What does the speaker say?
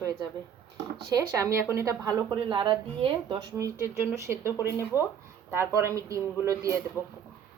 হয়ে যাবে। শেষ। আমি এখন এটা ভালো করে লাড়া দিয়ে 10 মিনিটের জন্য সেদ্ধ করে নেব। তারপর আমি ডিমগুলো দিয়ে দেবো।